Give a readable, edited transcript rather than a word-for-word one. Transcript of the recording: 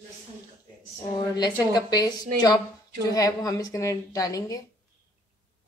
और लहसुन का पेस्ट चॉप जो है वो हम इसके अंदर डालेंगे।